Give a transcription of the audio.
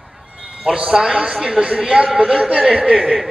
और साइंस के नजरियात बदलते रहते हैं।